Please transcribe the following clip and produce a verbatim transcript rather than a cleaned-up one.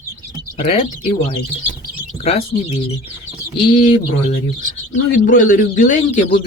Red і White. Красні, білі. І бройлерів. Ну, від бройлерів біленькі або.